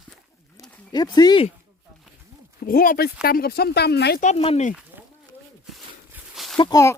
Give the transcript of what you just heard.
FC โอ้โหเอาไปตำกับส้มตำไหนต้นมันนี่ มะกอก